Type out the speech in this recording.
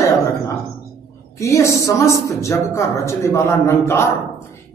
याद रखना कि ये समस्त जग का रचने वाला निरंकार।